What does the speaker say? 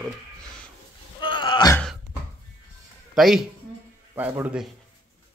ताई, पाय पडू दे.